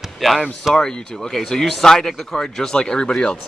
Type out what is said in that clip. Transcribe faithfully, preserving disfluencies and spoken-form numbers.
Yeah. I'm sorry, YouTube. Okay, so you side deck the card just like everybody else.